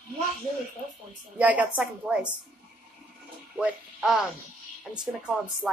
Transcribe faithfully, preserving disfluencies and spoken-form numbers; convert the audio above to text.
You got really close once, though. Yeah, I got second place. With, um, I'm just gonna call him Sly.